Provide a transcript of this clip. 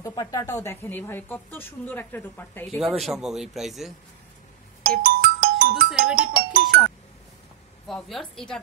দোপাট্টাটাও দেখেন এইভাবে কত সুন্দর একটা দোপাট্টা। কিভাবে সম্ভব এই প্রাইসে? শুধু সেলিব্রিটির পক্ষেই সম্ভব। ভিউয়ার্স, এটা।